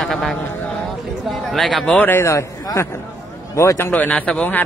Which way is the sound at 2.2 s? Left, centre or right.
Left.